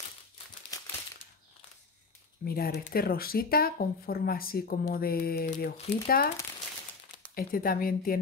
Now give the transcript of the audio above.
Mirar, este rosita con forma así como de hojita. Este también tiene.